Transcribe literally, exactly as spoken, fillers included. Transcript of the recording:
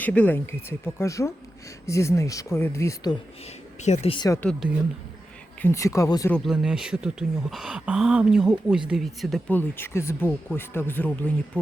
Ще біленький цей покажу зі знижкою двісті п'ятдесят один. Він цікаво зроблений. А що тут у нього? А, в нього ось, дивіться, де полички збоку ось так зроблені.